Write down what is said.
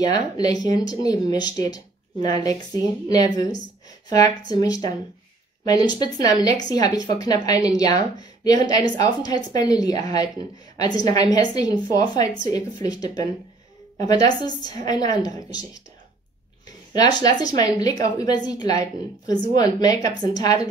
Lächelnd neben mir steht. Na, Lexi, nervös? Fragt sie mich dann. Meinen Spitznamen Lexi habe ich vor knapp einem Jahr während eines Aufenthalts bei Lilly erhalten, als ich nach einem hässlichen Vorfall zu ihr geflüchtet bin. Aber das ist eine andere Geschichte. Rasch lasse ich meinen Blick auch über sie gleiten. Frisur und Make-up sind tadellos.